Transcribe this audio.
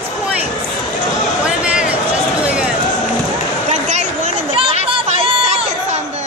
Points. What advantage? That's really good. That guy won in the last 5 seconds on the.